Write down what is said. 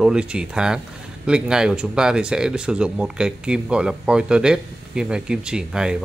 Ô lịch chỉ tháng. Lịch ngày của chúng ta thì sẽ sử dụng một cái kim gọi là pointer date, kim này kim chỉ ngày.